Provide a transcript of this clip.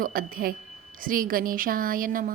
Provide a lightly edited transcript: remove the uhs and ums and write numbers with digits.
अध्याय. श्री गणेशाय नमः.